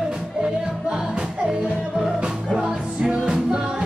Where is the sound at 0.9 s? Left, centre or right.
Centre.